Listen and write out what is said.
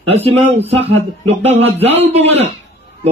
Na·simang sak nokdang 5000-na.